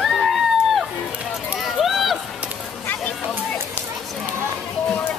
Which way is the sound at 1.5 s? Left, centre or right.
Centre.